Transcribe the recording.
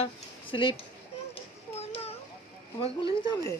Slip. তোমাকে বলে নিতে হবে।